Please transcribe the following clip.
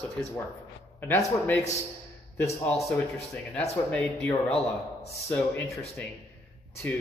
Of his work. And that's what makes this all so interesting. And that's what made Diorella so interesting to